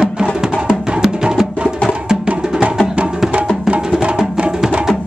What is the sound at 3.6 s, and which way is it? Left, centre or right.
Music, centre.